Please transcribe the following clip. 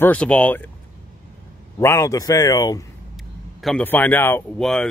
First of all, Ronald DeFeo, come to find out, was